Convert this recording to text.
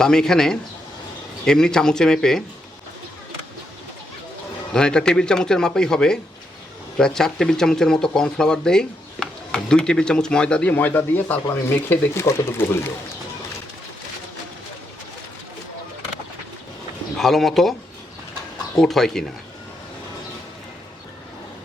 আমি এখানে এমনি চামচে মেপে, ধরেন এটা টেবিল চামচের মাপেই হবে, প্রায় 4 টেবিল চামচের মতো কর্নফ্লাওয়ার দেই, আর 2 টেবিল চামচ ময়দা দিয়ে তারপর আমি মেখে দেখি কতটুকু হইল। ভালো মতো কোট হয় কিনা।